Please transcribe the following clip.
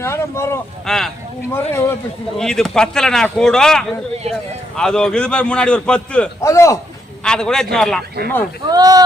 மரம். ஆ. உன் மரம் எவ்வளவு பெருசு இருக்கும்? இது பத்தலனா கூட அது இது பாரு முன்னாடி ஒரு 10. ஹலோ. அதை கூட எடுத்துன்னு வரலாம். அம்மா. ஓ.